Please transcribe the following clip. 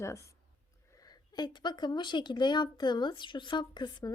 Evet, bakın bu şekilde yaptığımız şu sap kısmını